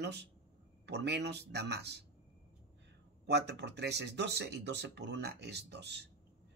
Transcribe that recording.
Menos por menos da más. 4 por 3 es 12 y 12 por 1 es 12.